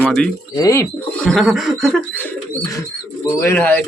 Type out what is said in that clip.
মাদি। এই বউয়ের হায়।